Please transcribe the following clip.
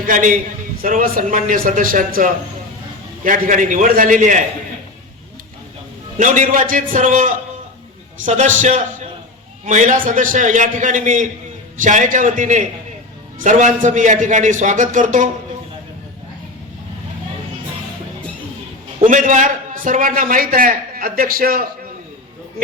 ठिकाणी सर्व सन्मान्य सदस्यांचं या ठिकाणी निवड झालेली आहे. नवनिर्वाचित सर्व सदस्य, महिला सदस्य या ठिकाणी मी शाळेच्या वतीने सर्वांचं मी या ठिकाणी स्वागत करतो. उमेदवार सर्वांना माहीत आहे, अध्यक्ष.